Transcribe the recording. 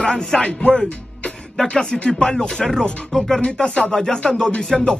Ransai, güey. De acá sí pa' los cerros, con carnita asada ya estando diciendo.